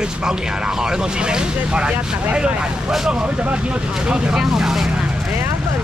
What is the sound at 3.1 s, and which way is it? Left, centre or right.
Speech, right.